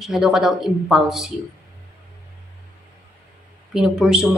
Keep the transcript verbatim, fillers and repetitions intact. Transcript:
Masyado ka daw impulsive. Pinupursue mo.